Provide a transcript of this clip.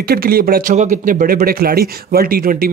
Cricket के लिए बड़ा अच्छा होगा कि इतने बड़े बड़े खिलाड़ी वर्ल्ड T20।